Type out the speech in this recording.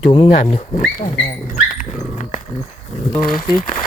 จูมงามอยู่ ดูสิ